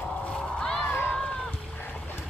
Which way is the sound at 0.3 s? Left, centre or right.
Centre.